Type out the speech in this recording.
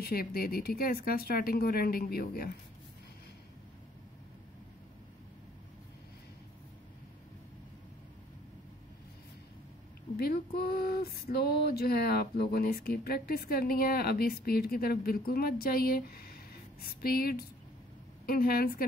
Shape दे दी, ठीक है। इसका स्टार्टिंग और एंडिंग भी हो गया। बिल्कुल स्लो जो है आप लोगों ने इसकी प्रैक्टिस करनी है। अभी स्पीड की तरफ बिल्कुल मत जाइए, स्पीड इन्हेंस।